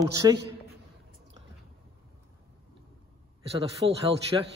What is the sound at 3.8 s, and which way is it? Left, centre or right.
Speech, right.